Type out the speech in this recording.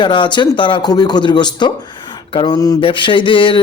যারা আছেন তারা খুবই ক্ষতিগ্রস্ত, কারণ ব্যবসায়ীদের।